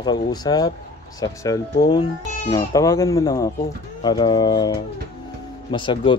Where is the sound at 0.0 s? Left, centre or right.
Centre.